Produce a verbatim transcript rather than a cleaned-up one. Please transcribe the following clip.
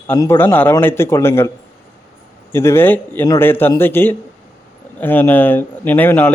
அன்புடன் அரவணைத்து கொள்ளுங்கள். இதுவே என்னுடைய தந்தைக்கு நினைவு நாள்.